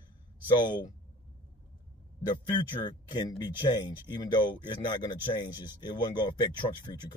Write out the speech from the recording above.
So the future can be changed, even though it's not going to change. It wasn't going to affect Trunks' future.